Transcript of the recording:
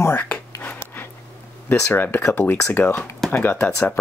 Work. This arrived a couple weeks ago. I got that separate.